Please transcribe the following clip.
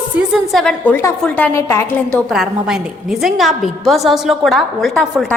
Season 7 ఉల్టా ఫుల్టా అనే tag line తో ప్రారంభమైంది. నిజంగా big boss house లో కూడా ఉల్టా ఫుల్టా.